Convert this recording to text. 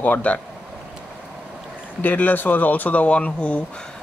Forgot that. Daedalus was also the one who